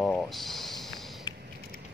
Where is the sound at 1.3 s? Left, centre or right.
Centre.